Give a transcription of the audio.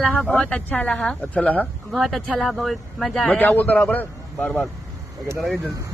रहा, बहुत अच्छा रहा। अच्छा लगा, बहुत अच्छा लगा, बहुत मजा आया। मैं क्या बोलता रहा पर बार बार मैं कहता रहा कि।